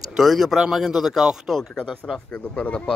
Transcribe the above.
Το ίδιο πράγμα έγινε το 18 και καταστράφηκε εδώ πέρα τα.